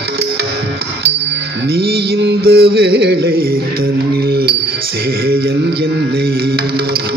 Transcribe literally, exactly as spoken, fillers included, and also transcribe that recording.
நீ இந்த வேளை தன்னில் சேயன் என்னை.